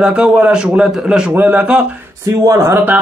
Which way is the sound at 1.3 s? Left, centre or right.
Right.